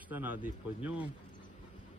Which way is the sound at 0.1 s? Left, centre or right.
Centre.